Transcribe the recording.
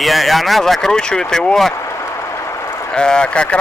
И она закручивает его как